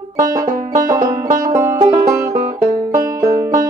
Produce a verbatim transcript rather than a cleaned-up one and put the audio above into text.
(no speech)